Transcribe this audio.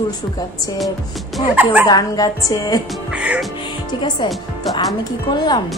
চুল শুকাচ্ছে, হ্যাঁ, কেউ গান গাচ্ছে, ঠিক আছে। তো আমি কি করলাম,